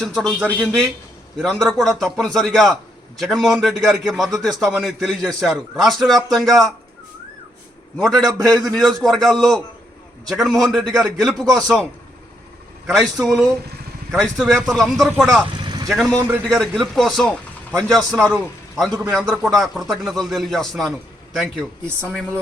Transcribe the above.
జరిగింది. వీరందరూ కూడా తప్పనిసరిగా జగన్మోహన్ రెడ్డి గారికి మద్దతు ఇస్తామని తెలియజేశారు. రాష్ట్ర వ్యాప్తంగా 175 నియోజకవర్గాల్లో జగన్మోహన్ రెడ్డి గారి గెలుపు కోసం క్రైస్తవులు, క్రైస్తవేతరులు అందరూ కూడా జగన్మోహన్ రెడ్డి గారి గెలుపు కోసం పనిచేస్తున్నారు. అందుకు మీ అందరూ కూడా కృతజ్ఞతలు తెలియజేస్తున్నాను. Thank you. ఈ సమయంలో.